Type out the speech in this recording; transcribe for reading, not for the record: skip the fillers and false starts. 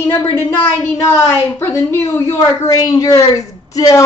Number to 99 for the New York Rangers, Dylan.